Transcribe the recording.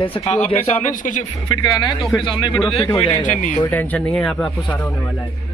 हाँ, अपने सामने जिसको फिट कराना है तो अपने सामने फिट हो जाएगा, कोई टेंशन नहीं है। कोई टेंशन नहीं है, यहाँ पे आपको सारा होने वाला है।